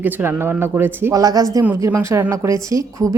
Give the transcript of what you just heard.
কিছু রান্নাবান্না করেছি। কলা গাছ দিয়ে মুরগির মাংস রান্না করেছি, খুবই।